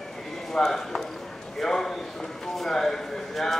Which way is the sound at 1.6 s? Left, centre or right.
Centre.